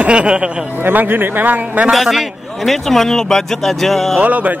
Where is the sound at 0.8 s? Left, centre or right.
Right.